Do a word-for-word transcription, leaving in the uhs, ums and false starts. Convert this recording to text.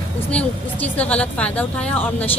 उसने उस चीज़ का गलत फ़ायदा उठाया और नशे।